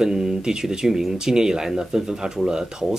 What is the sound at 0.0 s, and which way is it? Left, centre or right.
Speech, centre.